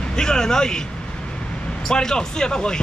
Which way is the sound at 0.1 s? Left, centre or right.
Centre.